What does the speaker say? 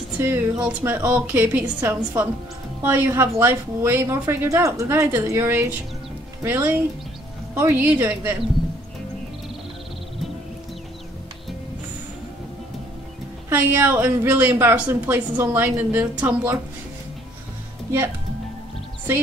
2, Ultimate. Okay, Pizza Town's fun. Why, you have life way more figured out than I did at your age. Really? What were you doing then? Hanging out in really embarrassing places online in the Tumblr. Yep. See?